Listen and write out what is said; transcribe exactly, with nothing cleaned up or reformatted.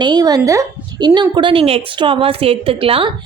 நெய் வந்து இன்னும் கூட நீங்கள் எக்ஸ்ட்ராவாக சேர்த்துக்கலாம்.